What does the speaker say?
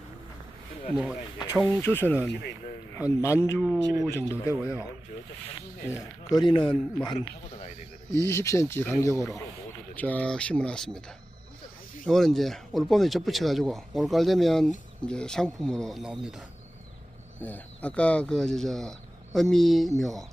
뭐 총 주수는 한 10,000주 정도 되고요. 예, 거리는 뭐 한 20cm 간격으로 쫙 심어 놨습니다. 이거는 이제 올 봄에 접붙여 가지고 올가을 되면 이제 상품으로 나옵니다. 예, 아까 어미묘.